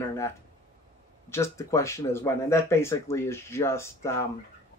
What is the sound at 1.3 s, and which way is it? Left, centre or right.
Speech, centre.